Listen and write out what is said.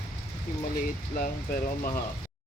Yung maliit lang pero.